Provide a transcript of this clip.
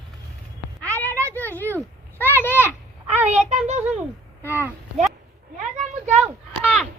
આ રેડો જોશું. શું દે આ હેતમ જોશું. હા, લે લે તો હું જાઉં. હા.